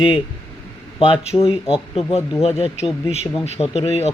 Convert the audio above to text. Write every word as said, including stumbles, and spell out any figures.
যে পাঁচই অক্টোবর দু হাজার চব্বিশ এবং সতেরোই।